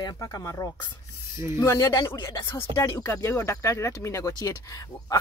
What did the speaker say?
Mpaka marocs. Miwani ya ndani ulienda hospitali ukaambia huyo daktari, "Let me negotiate."